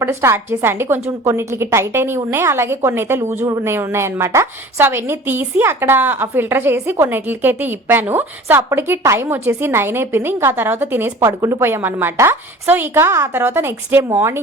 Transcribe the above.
Start చేసా అండి. కొంచెం కొన్నిటికి టైట్ అయినవి ఉన్నాయి, అలాగే కొన్ని అయితే లూజ్ ఉన్నాయి అనమాట. సో అవన్నీ తీసి అక్కడ ఫిల్టర్ చేసి కొన్నిటికి అయితే ఇప్పాను. సో అప్పటికి టైం వచ్చేసి 9 అయిపోయింది. ఇంకా ఆ తర్వాత తినేసి పడుకుంటూ పోయామన్నమాట. సో ఇక ఆ తర్వాత next day morning.